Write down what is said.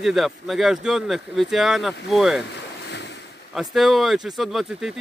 Награжденных ветеранов войн. Астероид 623.